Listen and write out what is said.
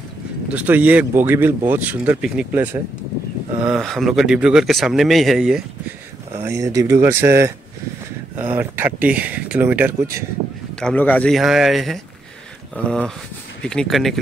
दोस्तों ये एक बोगीबिल बहुत सुंदर पिकनिक प्लेस है। हम लोग का डिब्रूगढ़ के सामने में ही है ये। ये डिब्रूगढ़ से 30 किलोमीटर कुछ। तो हम लोग आज यहाँ आए हैं पिकनिक करने के।